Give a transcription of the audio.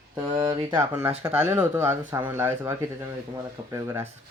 तर इथं आपण नाशकात आलेलो होतो, अजून सामान लावायचं बाकी, त्याच्यामध्ये तुम्हाला कपडे वगैरे असं.